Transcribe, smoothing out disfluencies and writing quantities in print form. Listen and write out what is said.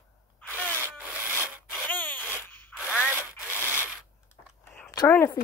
I'm trying to figure.